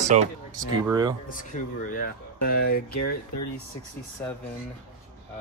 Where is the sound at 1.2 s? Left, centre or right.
Left.